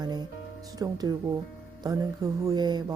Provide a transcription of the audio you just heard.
수종 들고 너는 그 후에.